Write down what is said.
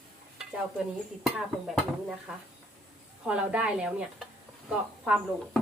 จะเอาตัวนี้ติดทาบลงแบบนี้นะคะ พอเราได้แล้วเนี่ย ก็คว่ำลง